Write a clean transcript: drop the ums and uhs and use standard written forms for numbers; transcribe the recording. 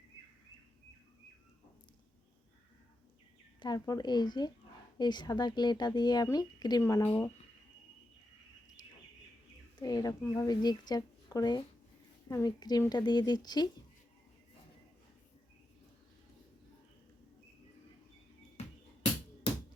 তারপর এই যে এই সাদা ক্লেটা দিয়ে আমি ক্রিম বানাবো। তো এরকমভাবে জিগজ্যাগ করে আমি ক্রিমটা দিয়ে দিচ্ছি।